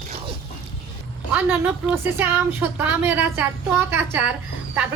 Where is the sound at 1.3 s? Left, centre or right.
Centre.